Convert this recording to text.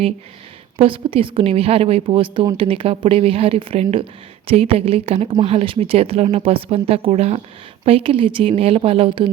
పసుపు తీసుకుని విహారి వైపు వస్తూ ఉంటుంది. అప్పుడే విహారి ఫ్రెండ్ చేయి తగిలి కనక మహాలక్ష్మి చేతిలో ఉన్న పసుపు అంతా కూడా పైకి లేచి నేలపాలవుతుంది.